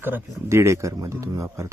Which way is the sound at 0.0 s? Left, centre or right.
Right.